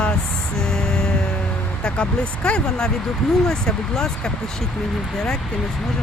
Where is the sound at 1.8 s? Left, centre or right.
Centre.